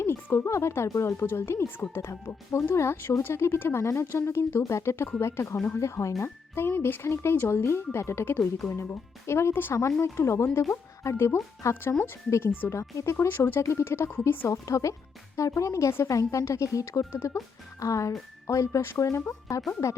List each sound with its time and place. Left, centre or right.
0.0 s a woman's voice: left
1.2 s speech: left
2.0 s speech: left
9.5 s speech: left
10.0 s speech: left
13.6 s a woman's voice: left